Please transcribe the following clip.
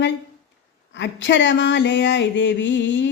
അക്ഷരമാലയായി ദേവി.